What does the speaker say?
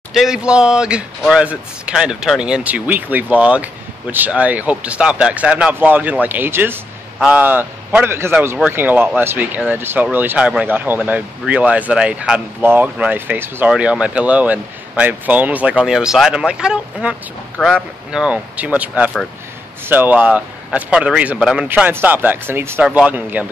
Daily vlog, or as it's kind of turning into, weekly vlog, which I hope to stop that because I have not vlogged in like ages. Part of it because I was working a lot last week and I just felt really tired when I got home, and I realized that I hadn't vlogged. My face was already on my pillow and my phone was like on the other side. I'm like, I don't want to grab, no, too much effort. So that's part of the reason, but I'm going to try and stop that because I need to start vlogging again.